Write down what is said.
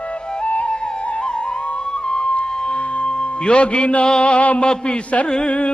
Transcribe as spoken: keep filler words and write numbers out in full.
యోగినామపి.